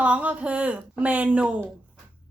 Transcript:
2ก็คือเมนู